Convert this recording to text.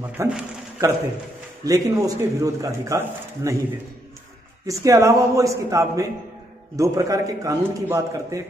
समर्थन करते हैं, लेकिन वो उसके विरोध का अधिकार नहीं देते। इसके अलावा वो इस किताब में दो प्रकार के कानून की बात करते हैं।